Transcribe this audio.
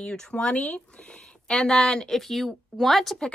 20. And then if you want to pick